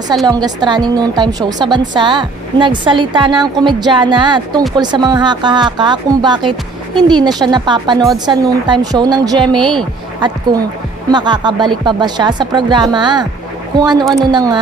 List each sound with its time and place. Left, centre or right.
0.3 s a woman's voice: centre
11.1 s a woman's voice: centre